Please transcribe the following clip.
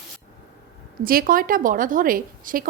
যে কয়টা বড়া ধরে সে।